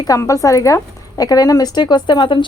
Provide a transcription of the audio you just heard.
కంపల్సరీగా ఎక్కడైనా మిస్టేక్ వస్తే మాత్రం.